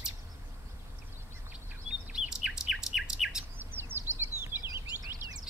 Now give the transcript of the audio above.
(no speech)